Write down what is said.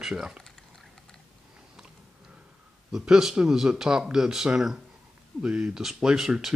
Shaft. The piston is at top dead center. The displacer